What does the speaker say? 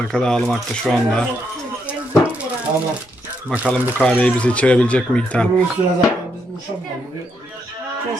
Arkada ağlamakta şu anda. Tamam. Bakalım bu kahveyi bize içirebilecek mi İthal? Bunun üstüne zaten biz muşamba gibi.